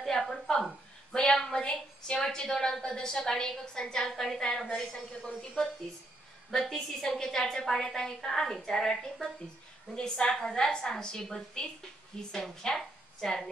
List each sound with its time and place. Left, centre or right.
0.0 s a sound: centre
1.1 s a woman's voice: centre
6.5 s a woman's voice: centre
12.7 s a woman's voice: centre